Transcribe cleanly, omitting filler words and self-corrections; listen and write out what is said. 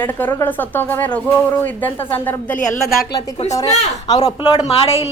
ಎರಡು ಕರುಗಳು ಸತ್ತೋಗವೆ. ರಘು ಅವರು ಇದ್ದಂಥ ಸಂದರ್ಭದಲ್ಲಿ ಎಲ್ಲ ದಾಖಲಾತಿ ಕೊಟ್ಟವ್ರೆ, ಅವ್ರು ಅಪ್ಲೋಡ್ ಮಾಡೇ ಇಲ್ಲ.